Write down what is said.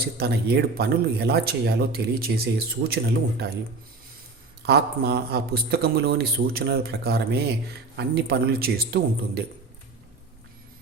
తన 7 పనులు ఎలా చేయాలో తెలియచేసే సూచనలు ఉంటాయి. ఆత్మ ఆ పుస్తకములోని సూచనల ప్రకారమే అన్ని పనులు చేస్తూ ఉంటుంది.